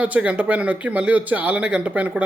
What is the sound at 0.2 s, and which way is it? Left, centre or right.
Speech, right.